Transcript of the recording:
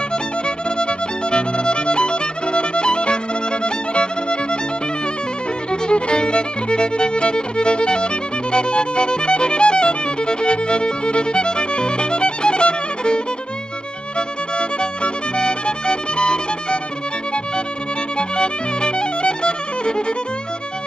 (no speech)